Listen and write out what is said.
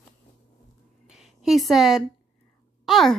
He said, "I